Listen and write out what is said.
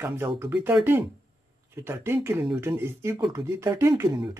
Comes out to be 13. So 13 kilonewton is equal to the 13 kilonewton.